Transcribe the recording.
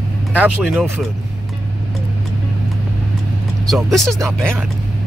Absolutely no food. So this is not bad.